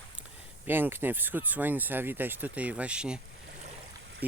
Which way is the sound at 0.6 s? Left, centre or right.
Centre.